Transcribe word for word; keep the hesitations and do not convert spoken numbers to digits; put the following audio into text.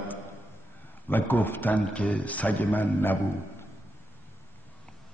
و گفتند که سگ من نبود.